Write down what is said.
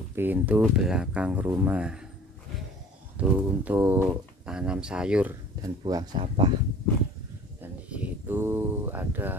Pintu belakang rumah itu untuk tanam sayur dan buang sampah. Dan di situ ada.